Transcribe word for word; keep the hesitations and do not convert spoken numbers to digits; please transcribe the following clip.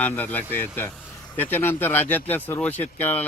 अंदाज लागतो याचा. त्याच्यानंतर राज्यातल्या सर्व शेतकऱ्याला.